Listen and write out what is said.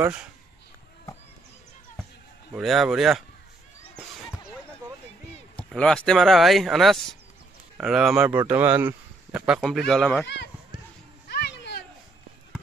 বঢ়িয়া বঢ়িয়া, অলপ আস্তে মাৰা ভাই আনাচ। আৰু আমাৰ বৰ্তমান এক পাক কমপ্লিট হ'ল আমাৰ।